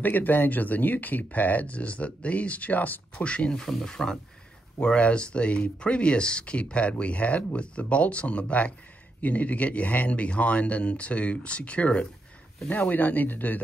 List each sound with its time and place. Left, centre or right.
0.0 s speech: left
12.6 s speech: left